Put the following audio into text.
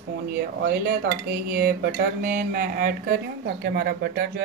Spoon ये oil है, ताकि ये बटर में मैं ऐड कर रही हूँ ताकि हमारा बटर जो है।